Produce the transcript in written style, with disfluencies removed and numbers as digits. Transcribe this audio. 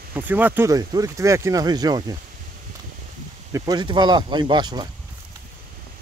Vamos filmar tudo aí, tudo que tiver aqui na região aqui. Depois a gente vai lá embaixo lá.